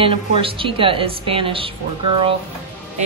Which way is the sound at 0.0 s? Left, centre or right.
Centre.